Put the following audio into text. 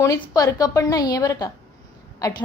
कोणीच परकं पण नाही आहे बरं का. 18.